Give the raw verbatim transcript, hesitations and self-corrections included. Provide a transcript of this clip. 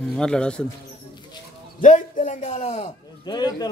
మాట్లాడు వస్తుంది. జై తెలంగాణ.